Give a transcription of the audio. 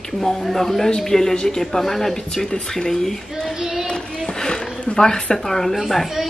Mon horloge biologique est pas mal habituée de se réveiller vers cette heure-là. Ben,